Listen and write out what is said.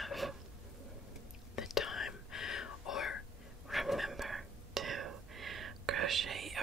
Have the time or remember to crochet.